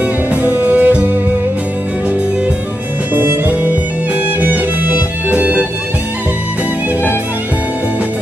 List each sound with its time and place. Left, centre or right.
0.4 s music: right
3.2 s music: right